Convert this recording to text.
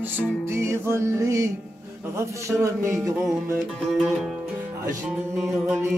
Amzun d iḍelli ɣef ccṛab mi iɣum aggur, ɛejmen yeɣli.